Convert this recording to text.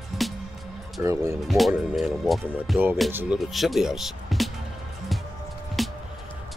Early in the morning, man, I'm walking my dog and it's a little chilly outside.